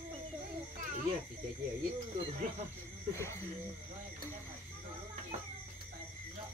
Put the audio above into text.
Yeej tsis ces ib tuaj.